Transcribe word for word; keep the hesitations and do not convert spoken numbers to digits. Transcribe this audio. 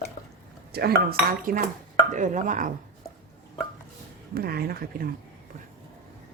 จะเอาให้น้องสาวกินน้ำเดี๋ยวเอิญแล้วมาเอา มันหลายเนาะค่ะพี่น้อง